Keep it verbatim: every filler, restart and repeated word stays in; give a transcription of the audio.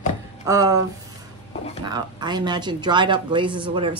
of, now I imagine dried up glazes or whatever.